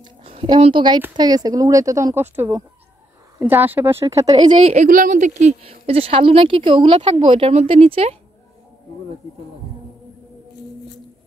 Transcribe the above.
এখন তো গাইড থাকে গেছে, এগুলো উড়াইতে তখন কষ্ট হবো। যা আশেপাশের ক্ষেত্রে এই যে এগুলোর মধ্যে কি ওই যে শালু না কি ওগুলো থাকবো এটার মধ্যে নিচে?